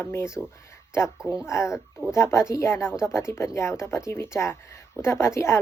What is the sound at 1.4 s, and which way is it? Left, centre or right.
Speech, left.